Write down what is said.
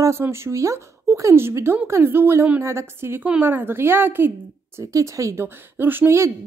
راسهم شوية وكنجبدهم وكنزولهم من هذاك السيليكون، راه دغيا كيتحيدوا. شنو هي؟